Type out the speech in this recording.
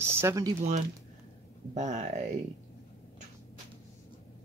71 by